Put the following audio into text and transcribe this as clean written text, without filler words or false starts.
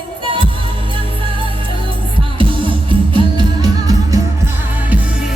น้ำยังเธอจะลงสาว